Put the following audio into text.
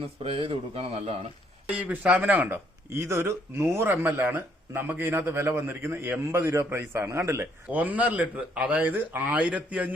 Spray ചെയ്ത് കൊടുക്കണം, നല്ലതാണ്. ഈ വിഷാമിന കണ്ടോ, ഇതൊരു 100 ml ആണ്. നമുക്ക് ഇതിനകത്ത് വില വന്നിരിക്കുന്നത് 80 രൂപ പ്രൈസ് ആണ്. കണ്ടില്ലേ, 1.5 ലിറ്റർ, അതായത് 1500.